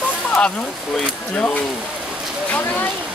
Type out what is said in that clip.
Topar, viu? Foi pelo.